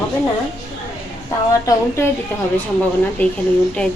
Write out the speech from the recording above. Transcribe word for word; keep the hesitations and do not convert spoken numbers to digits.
হবে না, তাওয়াটা উল্টায় দিতে হবে সম্ভাবনা, দেখে উল্টায়।